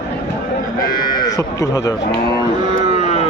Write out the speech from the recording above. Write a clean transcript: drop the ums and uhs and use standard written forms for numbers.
70,000।